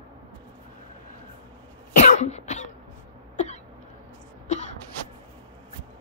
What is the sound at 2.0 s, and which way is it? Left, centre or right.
Cough, left.